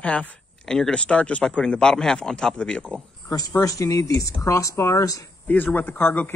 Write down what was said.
Half, and you're going to start just by putting the bottom half on top of the vehicle. Of course, first you need these crossbars. These are what the cargo